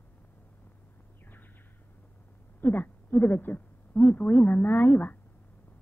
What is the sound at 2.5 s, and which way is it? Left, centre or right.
A woman's voice, left.